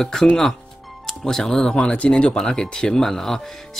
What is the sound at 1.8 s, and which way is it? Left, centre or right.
Speech, left.